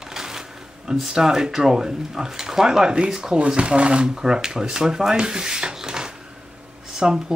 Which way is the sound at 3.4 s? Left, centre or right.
Right.